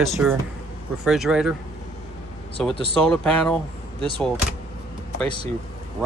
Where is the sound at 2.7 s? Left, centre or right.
Centre.